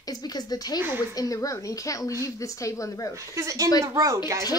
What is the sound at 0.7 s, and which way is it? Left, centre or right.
Speech, right.